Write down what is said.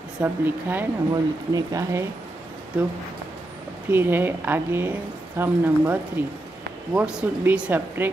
सब लिखा है ना, वो लिखने का है। तो फिर है आगे sum number 3, what should be subtract.